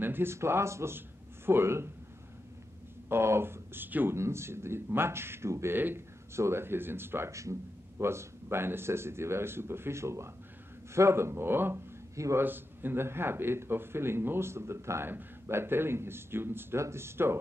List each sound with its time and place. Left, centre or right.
0.0 s a man's voice: right
3.1 s a man's voice: right
4.2 s a man's voice: right